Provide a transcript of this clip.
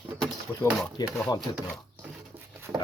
ผู้ชมเนาะ เกียร์ตัวฮ้อนตึกเนาะ